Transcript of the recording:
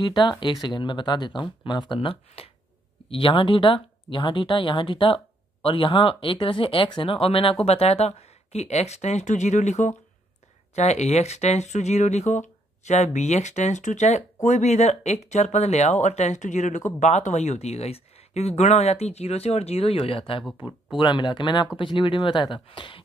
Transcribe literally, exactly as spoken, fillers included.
Theta, एक second मैं बता देता हूँ, माफ़ करना, यहाँ थीटा, यहाँ थीटा, यहाँ थीटा और यहाँ एक तरह से एक्स है ना। और मैंने आपको बताया था कि x tends to zero लिखो, चाहे ए x tends to zero लिखो, चाहे B x tends to, चाहे कोई भी इधर एक चर पद ले आओ और tends to zero लिखो, बात वही होती है गाइस, क्योंकि गुणा हो जाती है जीरो से और जीरो ही हो जाता है वो पूरा मिला के। मैंने आपको पिछली वीडियो में बताया था।